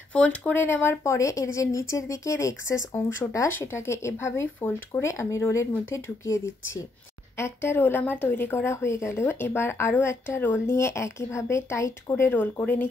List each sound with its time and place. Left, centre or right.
0.1 s speech: centre
0.4 s speech: left
1.0 s speech: left
4.6 s speech: left
5.0 s speech: left
12.3 s speech: left